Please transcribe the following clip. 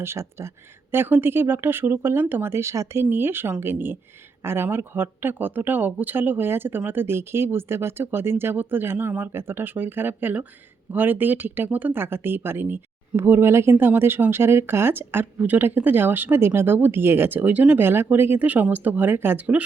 7টা। তো এখন থেকে ব্লগটা শুরু করলাম তোমাদের সাথে নিয়ে, সঙ্গে নিয়ে। আর আমার ঘরটা কতটা অগুছালো হয়ে আছে তোমরা তো দেখেই বুঝতে পারছো। কদিন যাবত তো জানো আমার এতটা শরীর খারাপ গেল, ঘরের দিকে ঠিকঠাক মতন তাকাতেই পারিনি। ভোরবেলা কিন্তু আমাদের সংসারের কাজ আর পুজোটা কিন্তু যাওয়ার সময় দেবনাথবাবু দিয়ে গেছে, ওই জন্য বেলা করে কিন্তু সমস্ত ঘরের কাজগুলো।